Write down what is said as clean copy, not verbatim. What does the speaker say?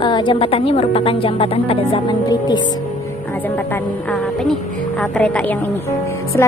Jambatan ini merupakan jambatan pada zaman British. Jambatan, apa ni, kereta yang ini.